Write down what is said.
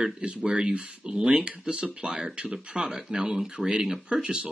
Is where you link the supplier to the product. Now, when creating a purchase